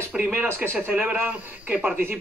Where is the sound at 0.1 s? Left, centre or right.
Centre.